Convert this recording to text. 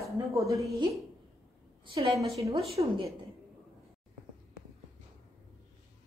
गोधडी ही शिलाई मशीनवर शिवून घेते.